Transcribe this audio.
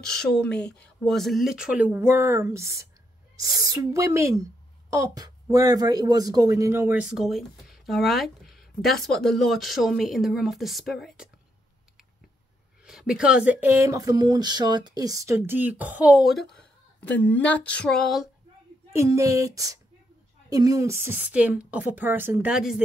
Show me was literally worms swimming up wherever it was going. You know where it's going. All right. That's what the Lord showed me in the realm of the spirit. Because the aim of the moonshot is to decode the natural innate immune system of a person. That is the